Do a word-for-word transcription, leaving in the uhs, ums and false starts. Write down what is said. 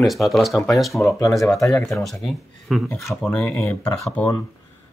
Para todas las campañas, como los planes de batalla que tenemos aquí, en Japón, eh, para Japón.